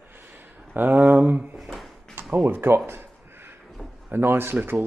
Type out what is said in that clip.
Oh, we've got a nice little